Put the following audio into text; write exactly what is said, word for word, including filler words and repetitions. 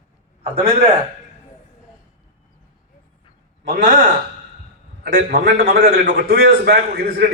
అర్థమైందిరా? మొన్న అంటే మొన్న అంటే మొన్న కదండి, ఒక two years back ఒక ఇన్సిడెంట్.